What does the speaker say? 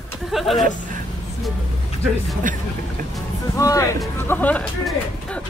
ありがとうございます。ジョニーさん。すごいすごい。